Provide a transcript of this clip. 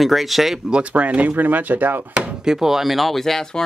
In great shape, looks brand new pretty much. I doubt people, I mean, always ask for